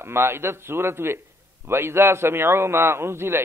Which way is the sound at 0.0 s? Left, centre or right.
Right.